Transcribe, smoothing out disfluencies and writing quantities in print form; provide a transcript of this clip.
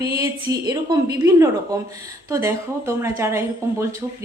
পেয়েছি, এরকম বিভিন্ন রকম। তো দেখো তোমরা যারা এরকম বলছো।